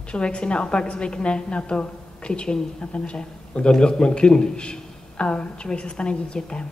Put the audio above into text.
Člověk si naopak zvykne na to křičení, na ten řev. Und dann wird man kindisch. A člověk se stane dítětem.